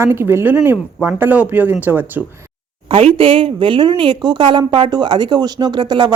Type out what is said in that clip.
వెల్లుల్లిని వంటలో ఉపయోగించవచ్చు. అయితే వెల్లుల్లిని ఎక్కువ కాలం పాటు అధిక ఉష్ణోగ్రతల